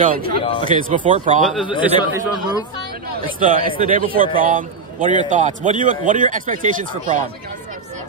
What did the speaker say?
Yo, okay, it's before prom. It's the day before prom. What are your thoughts? What are your expectations for prom?